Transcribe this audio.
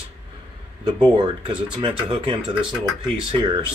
the board because it's meant to hook into this little piece here.